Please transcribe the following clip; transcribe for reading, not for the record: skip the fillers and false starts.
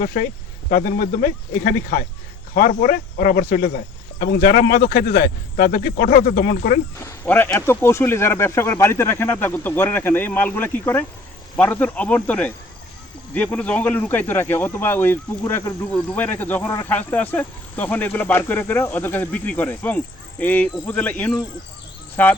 ব্যবসায়ী তাদের মাধ্যমে এখানে খায়, খাওয়ার পরে ওরা আবার চলে যায়। এবং যারা মাদক খাইতে যায় তাদেরকে কঠোরতা দমন করেন। ওরা এত কৌশলী, যারা ব্যবসা করে বাড়িতে রাখে না, তো ঘরে রাখে না। এই মালগুলো কি করে ভারতের অভ্যন্তরে যে কোনো জঙ্গলে লুকাইতে রাখে অথবা ওই পুকুর রাখে, ডুবাই রাখে। যখন ওরা খাইতে আসে তখন এগুলো বার করে করে ওদের কাছে বিক্রি করে। এবং এই উপজেলা ইউনু স্যার।